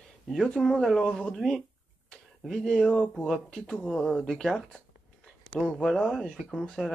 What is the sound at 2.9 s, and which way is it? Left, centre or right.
Speech, left.